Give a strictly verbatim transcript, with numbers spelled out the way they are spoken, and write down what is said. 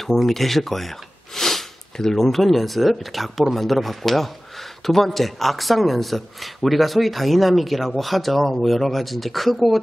도움이 되실 거예요. 그래서 롱 톤 연습 이렇게 악보로 만들어 봤고요. 두 번째, 악상 연습. 우리가 소위 다이나믹이라고 하죠. 뭐 여러 가지 이제 크고